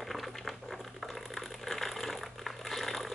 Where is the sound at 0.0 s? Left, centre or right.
Centre.